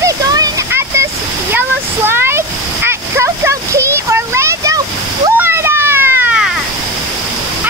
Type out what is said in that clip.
Be going at this yellow slide at CocoCay, Orlando, Florida!